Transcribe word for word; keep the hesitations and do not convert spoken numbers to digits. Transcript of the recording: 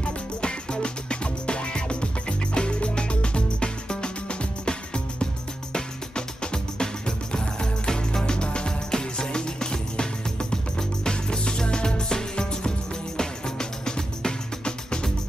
The pack on my back is aching. The strap seems to cut me like a knife.